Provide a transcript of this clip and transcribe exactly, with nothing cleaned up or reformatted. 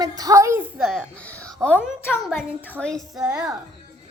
더 있어요. 엄청 많이 더 있어요.